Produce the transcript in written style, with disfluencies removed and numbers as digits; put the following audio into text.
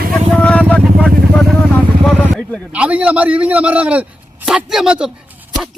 அவங்கள மாதிரி இவங்கள மாதிரி கிடையாது. சத்தியமா.